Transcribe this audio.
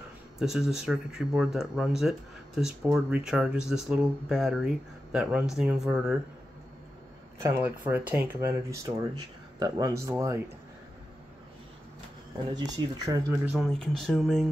This is a circuitry board that runs it. This board recharges this little battery that runs the inverter, kind of like for a tank of energy storage that runs the light. And as you see, the transmitter is only consuming